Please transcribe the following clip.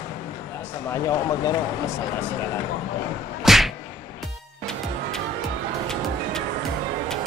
Samahan niyo ako maglaro. Masaya sila.